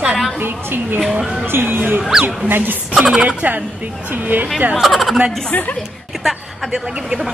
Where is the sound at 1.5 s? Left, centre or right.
Right.